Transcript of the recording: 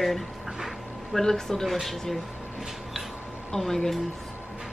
But it looks so delicious here. Oh my goodness.